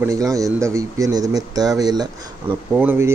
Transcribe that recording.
பண்ணிக்கலாம். எந்த VPN எதுவுமே தேவையில்லை. ஆனால் போன வீடியோ.